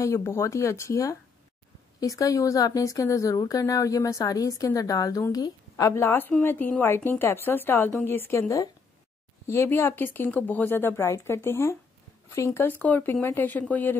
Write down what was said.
ये बहुत ही अच्छी है। इसका यूज़ आपने इसके अंदर ज़रूर करना है और ये मैं सारी इसके अंदर डाल दूंगी। अब लास्ट में मैं 3 वाइटनिंग कैप्सूल्स डाल दूंगी इसके अंदर। ये भी आपकी स्किन को बहुत ज़्यादा ब्राइट करते हैं। फ्रिंकल्स को और पिगमेंटेशन को ये।